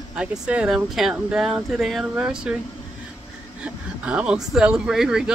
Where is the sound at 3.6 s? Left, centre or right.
Centre.